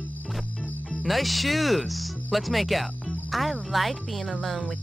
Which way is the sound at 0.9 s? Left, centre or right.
Centre.